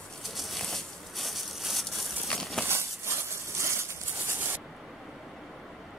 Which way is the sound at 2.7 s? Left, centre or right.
Right.